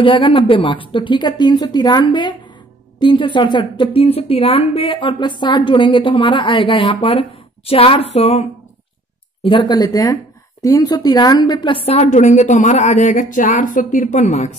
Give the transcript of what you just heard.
जाएगा 90 मार्क्स। तो ठीक है, 393 367, जब 393 और प्लस 60 जोड़ेंगे तो हमारा आएगा यहाँ पर 400, इधर कर लेते हैं, 393 प्लस 60 जोड़ेंगे तो हमारा आ जाएगा 453 मार्क्स।